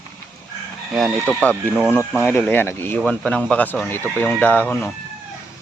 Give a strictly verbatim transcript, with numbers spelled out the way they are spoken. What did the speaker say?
Ayan, ito pa, binunot mga idol. Ayan, nag-iwan pa ng bakas oh. Ito pa yung dahon oh.